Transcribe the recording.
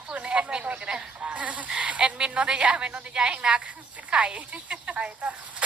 ฟื้นในแอดมินนี่ก็ได้ แอดมินนนทยา แม่นนทยาแห่งนัก เป็นไข้ ไข้ก็